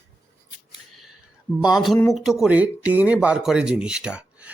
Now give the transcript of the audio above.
বাঁধনমুক্ত করে টেনে বার করে জিনিসটা।